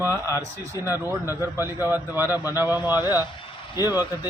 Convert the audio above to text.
આરસીસીના road નગરપાલિકા દ્વારા બનાવવામાં આવ્યા એ વખતે.